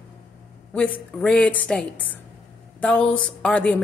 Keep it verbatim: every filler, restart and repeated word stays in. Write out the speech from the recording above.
With red states. Those are the